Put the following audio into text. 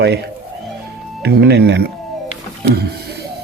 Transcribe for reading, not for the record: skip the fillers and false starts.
ไป ดึงมันแน่นๆ